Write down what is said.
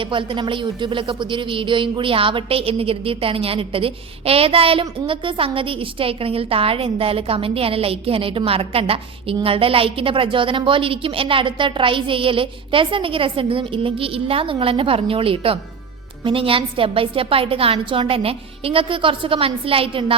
അതേപോലെ തന്നെ നമ്മൾ യൂട്യൂബിലൊക്കെ പുതിയൊരു വീഡിയോയും കൂടി ആവട്ടെ എന്ന് കരുതിയിട്ടാണ് ഞാൻ ഇട്ടത്. ഏതായാലും നിങ്ങൾക്ക് സംഗതി ഇഷ്ടമായിക്കണമെങ്കിൽ താഴെ എന്തായാലും കമൻറ്റ് ചെയ്യാനും ലൈക്ക് ചെയ്യാനായിട്ട് മറക്കണ്ട. നിങ്ങളുടെ ലൈക്കിന്റെ പ്രചോദനം പോലെ ഇരിക്കും എന്റെ അടുത്ത ട്രൈ ചെയ്യൽ. രസമുണ്ടെങ്കിൽ രസമുണ്ടെന്നും ഇല്ലെങ്കിൽ ഇല്ല നിങ്ങൾ തന്നെ പറഞ്ഞോളി കേട്ടോ. പിന്നെ ഞാൻ സ്റ്റെപ്പ് ബൈ സ്റ്റെപ്പായിട്ട് കാണിച്ചുകൊണ്ട് തന്നെ നിങ്ങൾക്ക് കുറച്ചൊക്കെ മനസ്സിലായിട്ടുണ്ടാവും.